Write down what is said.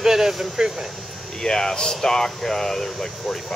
Bit of improvement. Yeah, stock, they're like 45.